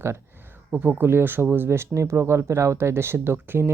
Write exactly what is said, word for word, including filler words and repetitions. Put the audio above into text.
উপকূলীয় সবুজ বেষ্টনী প্রকল্পের আওতায় দেশের দক্ষিণে।